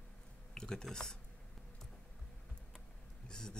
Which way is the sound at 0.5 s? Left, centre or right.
Centre.